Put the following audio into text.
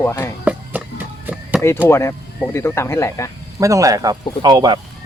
ถั่วให้ ไอ้ถั่วเนี่ยปกติต้องตำให้แหลกนะ ไม่ต้องแหลกครับ เอาแบบ